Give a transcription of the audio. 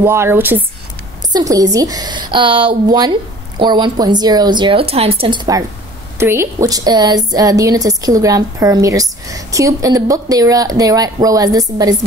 Water, which is simply easy. 1 or 1.00 times 10 to the power 3, which is the unit is kilogram per meters cube. In the book they write rho as this, but it's